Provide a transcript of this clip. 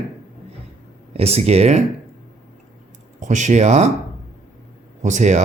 에스겔, 호셰아, 호세아.